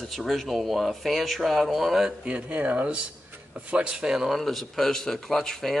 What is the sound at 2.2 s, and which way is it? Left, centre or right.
Speech, right.